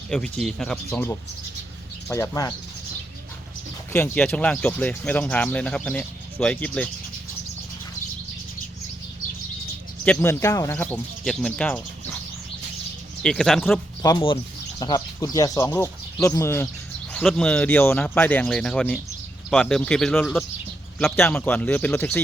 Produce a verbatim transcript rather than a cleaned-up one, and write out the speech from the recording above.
LPG นะครับสองระบบ ประหยัดมาก เครื่องเกียร์ช่วงล่างจบเลย ไม่ต้องถามเลยนะครับคันนี้สวยกริบเลย เจ็ดหมื่นเก้านะครับผมเจ็ดหมื่นเก้า เอกสารครบพร้อมโอนนะครับกุญแจสองลูกรถมือ รถมือเดียวนะครับป้ายแดงเลยนะครับวันนี้ปอดเดิมเคยเป็นรถรถ รับจ้างมาก่อนหรือเป็นรถแท็กซี่